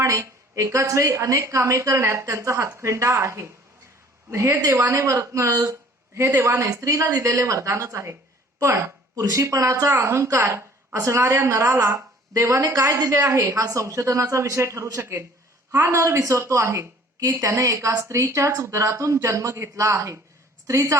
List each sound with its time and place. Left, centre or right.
0.0 s a woman's voice: right
16.0 s a woman's voice: right